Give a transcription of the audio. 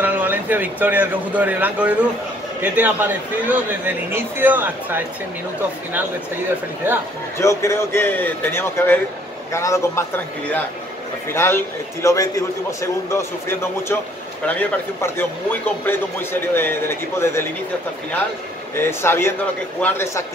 Valencia, victoria del conjunto verde y blanco, Edu. ¿Qué te ha parecido desde el inicio hasta este minuto final de estallido de felicidad? Yo creo que teníamos que haber ganado con más tranquilidad. Al final, estilo Betis, últimos segundos, sufriendo mucho. Para mí me pareció un partido muy completo, muy serio del equipo desde el inicio hasta el final, sabiendo lo que es jugar, desactivando.